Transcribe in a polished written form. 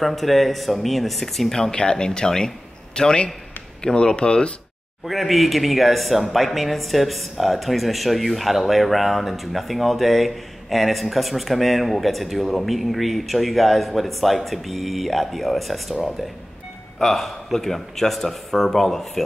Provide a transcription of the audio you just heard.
From today, so me and the 16-pound cat named Tony. Tony, give him a little pose. We're gonna be giving you guys some bike maintenance tips. Tony's gonna show you how to lay around and do nothing all day. And if some customers come in, we'll get to do a little meet and greet, show you guys what it's like to be at the OSS store all day. Oh, look at him, just a furball of filth.